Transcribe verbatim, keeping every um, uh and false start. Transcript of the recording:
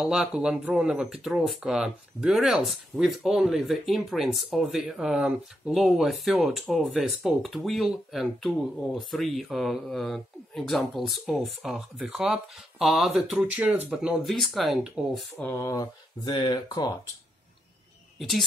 Alaku, Andronovo, Petrovka burials with only the imprints of the um, lower third of the spoked wheel and two or three uh, uh, examples of uh, the hub are the true chariots, but not this kind of uh, the cart. It is.